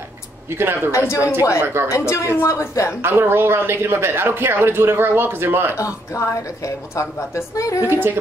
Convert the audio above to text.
You can have the rest. And doing what? My garbage And doing what with them? I'm gonna roll around naked in my bed. I don't care. I'm gonna do whatever I want because they're mine. Oh God. Okay, we'll talk about this later. We can take a